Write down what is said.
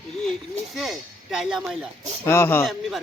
নিচে ডাইলা মাইলা। হ্যাঁ। এমনি।